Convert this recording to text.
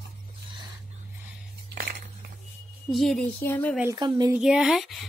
ये देखिए हमें welcome मिल गया है।